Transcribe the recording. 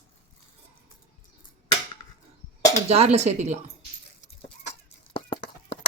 ஒரு ஜாரில் சேர்த்திக்கலாம்.